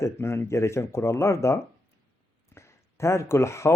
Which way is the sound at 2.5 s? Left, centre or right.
Left.